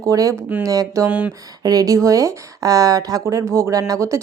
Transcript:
করে একদম রেডি হয়ে ঠাকুরের ভোগ রান্না করতে।